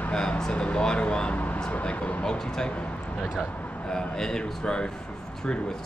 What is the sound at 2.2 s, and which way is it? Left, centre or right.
Speech, centre.